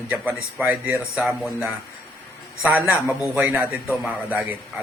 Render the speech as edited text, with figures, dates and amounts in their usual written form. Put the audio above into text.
Japan Spider Salmon na sana mabuhay natin to, mga kadagit.